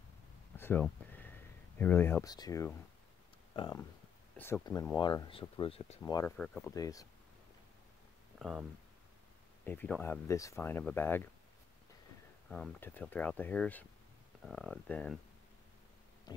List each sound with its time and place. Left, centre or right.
0.6 s a sound: centre
1.8 s speech: centre
6.3 s speech: centre
8.4 s speech: centre
9.7 s speech: centre
12.4 s speech: centre
16.3 s a sound: centre